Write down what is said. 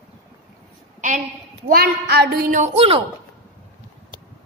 and one Arduino Uno.